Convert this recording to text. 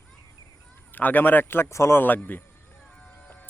আগে আমার 1 লাখ ফলোয়ার লাগবে।